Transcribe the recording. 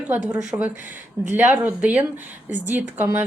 Виплат грошових для родин з дітками.